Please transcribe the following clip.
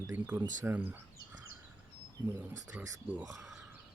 ดินกนแซม เมืองสตราสบูร์ก.